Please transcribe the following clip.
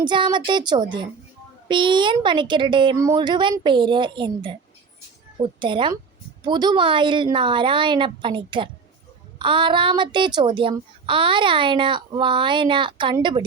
അഞ്ചാമത്തെ ചോദ്യം, PN പണിക്കരുടെ മുഴുവൻ പേര് എന്ത്? ഉത്തരം പുതുവായിൽ നാരായണ പണിക്കർ. ആറാമത്തെ ചോദ്യം, ആരാണ് വായന കണ്ടുപിടിച്ചത്?